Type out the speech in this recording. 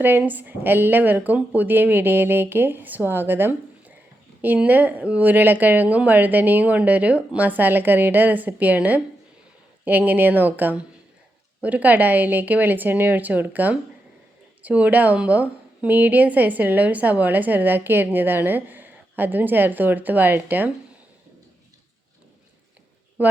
Friends, എല്ലാവർക്കും പുതിയ വീഡിയോയിലേക്ക് സ്വാഗതം. ഇന്ന് ഉരുളക്കിഴങ്ങും വഴുതനയും കൊണ്ടൊരു മസാലക്കറിയുടെ റെസിപ്പിയാണ്. എങ്ങനെയാണെന്ന് നോക്കാം. ഒരു കടായിലേക്ക് വെളിച്ചെണ്ണ ഒഴിച്ചു കൊടുക്കാം. ചൂടാവുമ്പോൾ മീഡിയം സൈസിലുള്ള ഒരു സവാള ചെറുതാക്കി അരിഞ്ഞതാണ്, അതും ചേർത്ത് കൊടുത്ത് വഴറ്റാം.